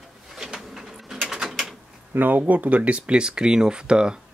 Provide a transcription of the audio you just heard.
Now go to the display screen of the